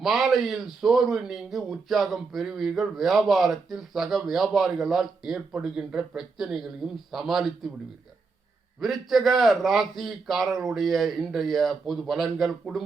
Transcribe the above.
மாலையில் சோர்வு நீங்கி உற்சாகம் பெறுவீர்கள். வியாபாரத்தில் சக வியாபாரிகளால் ஏற்படுகின்ற பிரச்சனைகளையும் சமாளித்து விடுவீர்கள். விருச்சக ராசிக்காரர்களுடைய இன்றைய பொது பலன்கள்.